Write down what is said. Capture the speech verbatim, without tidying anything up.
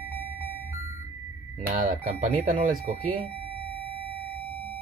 Nada, campanita no la escogí.